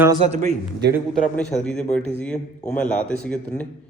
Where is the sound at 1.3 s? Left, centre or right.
Centre.